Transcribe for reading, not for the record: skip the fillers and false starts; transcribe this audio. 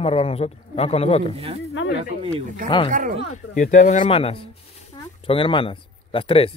A robar nosotros. Van con nosotros. Vámonos. Vámonos. ¿Y ustedes son hermanas? Son hermanas. Las tres.